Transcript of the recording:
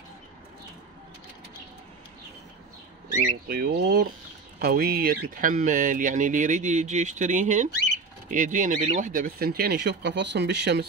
وطيور قوية تتحمل، يعني اللي يريد يجي يشتريهن يجيني بالوحدة بالثنتين يشوف قفصهم بالشمس.